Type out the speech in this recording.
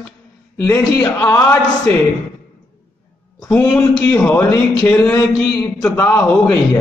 ले जी, आज से खून की होली खेलने की इब्तिदा हो गई है।